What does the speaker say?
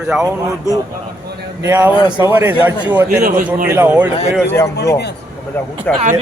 જવાનું હતું ત્યાં હવે સવારે જાશું. અત્યારે તો ચોટીલા હોલ્ડ કર્યો છે. આમ જો બધા હુતા છે.